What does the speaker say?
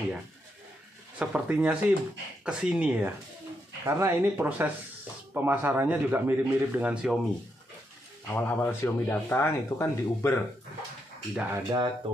Ya. Sepertinya sih kesini ya. Karena ini proses pemasarannya juga mirip-mirip dengan Xiaomi. Awal-awal Xiaomi datang itu kan di Uber, tidak ada.